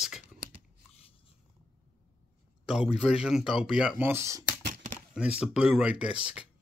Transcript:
Dolby Vision, Dolby Atmos, and here's the Blu-ray disc.